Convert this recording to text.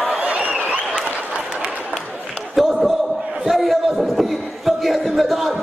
दोस्तों, यही है वो सृष्टि जो कि है जिम्मेदार।